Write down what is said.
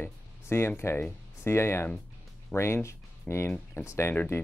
CMK, CAM, range, mean, and standard deviation.